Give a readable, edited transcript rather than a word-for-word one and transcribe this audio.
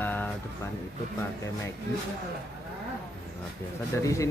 Depan itu pakai Maggi. Luar biasa. Dari sini.